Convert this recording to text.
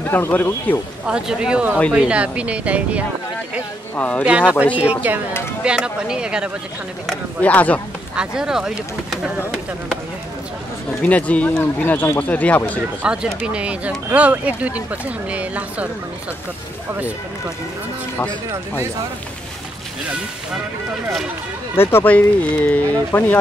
वितरण गरेको के हो? हजुर, यो पहिला विनय दाइ रिहा हुने बित्तिकै रिहा भइसकेपछि बिहान पनि 11 बजे खाना वितरण भयो। ए आज र अहिले पनि खाना वितरण भइरहेको छ। विनयजङ बस्ने रिहा भइसकेपछि। हजुर, विनय जङ र 1-2 दिनपछि हामीले लासहरू पनि सत्कार अवश्य पनि गरिनेछ। हस्, अहिले दाइ तपाईँ पनि।